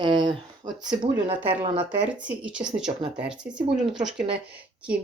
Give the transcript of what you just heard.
От цибулю натерла на терці і чесничок на терці. Цибулю трошки на ті.